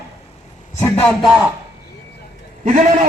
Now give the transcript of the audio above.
ಸಿದ್ಧಾಂತ. ಇದನ್ನ ನಾವು.